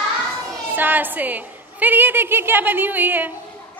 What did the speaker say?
सा से। फिर ये देखिए क्या बनी हुई है।